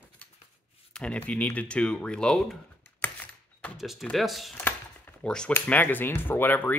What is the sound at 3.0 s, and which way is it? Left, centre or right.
Typewriter, left.